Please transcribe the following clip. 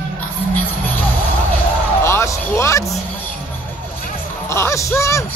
What? Asha?